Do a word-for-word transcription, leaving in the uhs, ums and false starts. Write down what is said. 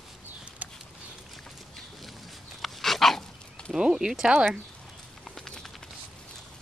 Oh, you tell her.